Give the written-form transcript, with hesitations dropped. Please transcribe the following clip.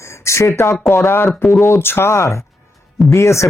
সেটা করার পুরো ছাড় বিএসএফ।